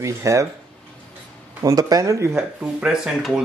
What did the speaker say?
We have on the panel, you have to press and hold.